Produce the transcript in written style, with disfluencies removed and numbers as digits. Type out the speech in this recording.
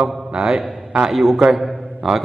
Đấy, are you ok. Đấy.